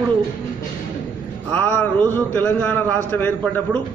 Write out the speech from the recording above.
ఆ రోజు తెలంగాణ రాష్ట్రం ఏర్పడ్డప్పుడు.